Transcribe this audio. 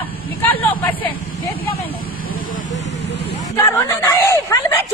निकाल लो पैसे, दे दिया मैंने। करो ना नहीं, हेलमेट।